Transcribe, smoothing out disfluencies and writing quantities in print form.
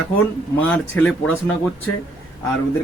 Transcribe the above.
এখন মার ছেলে পড়াশোনা করছে, আর ওদের।